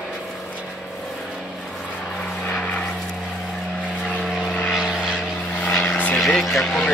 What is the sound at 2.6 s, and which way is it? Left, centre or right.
Vehicle, centre.